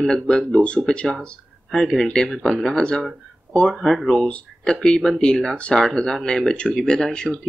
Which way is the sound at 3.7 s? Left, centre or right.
Centre.